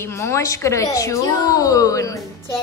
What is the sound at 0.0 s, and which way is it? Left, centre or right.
A child's voice, centre.